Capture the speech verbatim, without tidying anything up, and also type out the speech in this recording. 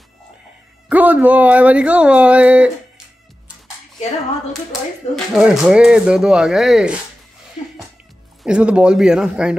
Good boy buddy, good boy. कह रहा हाँ दो दो टॉयज, दो दो। ओए होए, दो दो आ गए। इसमें तो बॉल भी है ना, काइंड।